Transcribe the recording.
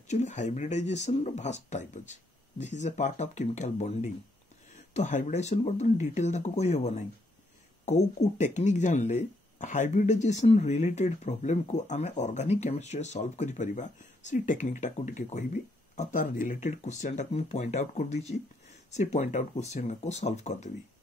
Actually ହାଇବ୍ରିଡାଇଜେସନର vast type ଅଛି। This is a part of chemical bonding. ତ ହାଇବ୍ରିଡାଇଜେସନ ବର୍ତ୍ତମାନ detail ତାକୁ କହିହେବ ନାହିଁ। କେଉଁ କେଉଁ ଟେକ୍ନିକ୍ ଜାଣିଲେ ହାଇବ୍ରିଡାଇଜେସନ ରିଲେଟେଡ୍ ପ୍ରୋବ୍ଲେମକୁ ଆମେ ଅର୍ଗାନିକ୍ କେମିଷ୍ଟ୍ରିରେ ସଲ୍ଭ କରିପାରିବା, ସେଇ ଟେକ୍ନିକଟାକୁ ଟିକେ କହିବି। ଆଉ ତାର ରିଲେଟେଡ୍ କ୍ୱେଶ୍ଚନଟାକୁ ମୁଁ ପଏଣ୍ଟ ଆଉଟ୍ କରିଦେଇଛି, ସେ ପଏଣ୍ଟ ଆଉଟ୍ କ୍ୱେଶ୍ଚନଟାକୁ ସଲ୍ଭ କରିଦେବି।